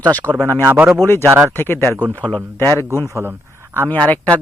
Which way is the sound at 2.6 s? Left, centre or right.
Left.